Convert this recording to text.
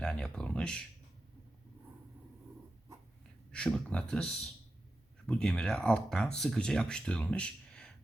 Yapılmış. Şu mıknatıs bu demire alttan sıkıca yapıştırılmış.